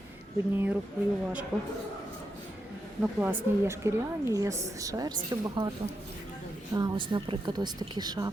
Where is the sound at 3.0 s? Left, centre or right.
Centre.